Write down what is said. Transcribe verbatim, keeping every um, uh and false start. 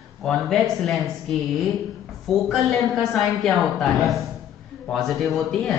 Convex lens की focal length का sign क्या होता है? पॉजिटिव होती है।